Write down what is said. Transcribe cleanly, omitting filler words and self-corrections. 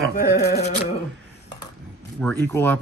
Boo. We're equal